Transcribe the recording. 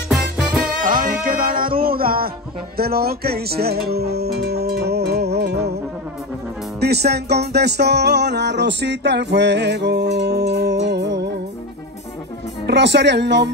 Ahí queda la duda de lo que hicieron. Dicen contestó la Rosita al fuego. Rosario el nombre.